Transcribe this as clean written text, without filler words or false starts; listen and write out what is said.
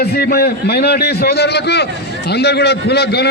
SC minority సోదరులకు అందరు కూడా కుల గణ.